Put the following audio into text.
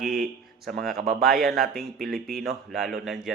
Sa mga kababayan nating Pilipino, lalo na dyan.